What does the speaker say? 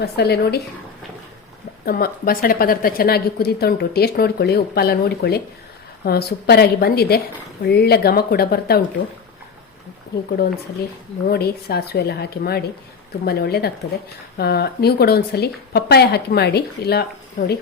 ಮಸಾಲೆ ನೋಡಿ, ನಮ್ಮ ಬಸಳೆ ಪದಾರ್ಥ ಚೆನ್ನಾಗಿ ಕುದೀತಾ ಉಂಟು. ಟೇಸ್ಟ್ ನೋಡಿಕೊಳ್ಳಿ, ಉಪ್ಪೆಲ್ಲ ನೋಡಿಕೊಳ್ಳಿ. ಸೂಪರಾಗಿ ಬಂದಿದೆ, ಒಳ್ಳೆ ಘಮ ಕೂಡ ಬರ್ತಾ ಉಂಟು. ನೀವು ಕೂಡ ಒಂದ್ಸಲಿ ನೋಡಿ, ಸಾಸಿವೆ ಎಲ್ಲ ಹಾಕಿ ಮಾಡಿ, ತುಂಬಾ ಒಳ್ಳೆಯದಾಗ್ತದೆ. ನೀವು ಕೂಡ ಒಂದ್ಸಲಿ ಪಪ್ಪಾಯ ಹಾಕಿ ಮಾಡಿ, ಇಲ್ಲ ನೋಡಿ.